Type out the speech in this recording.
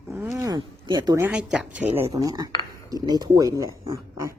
เนี่ยตัวนี้ให้จับเฉยเลยตัวนี้อ่ะกินในถ้วยนี่แหละอ่ะไป